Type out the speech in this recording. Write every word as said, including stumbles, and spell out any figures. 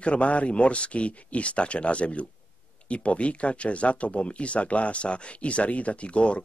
Krmari morski istaće na zemlju i povikat će za tobom iza glasa i zaridati gorko.